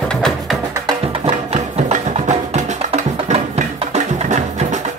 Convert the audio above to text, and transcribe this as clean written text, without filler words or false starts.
(no speech)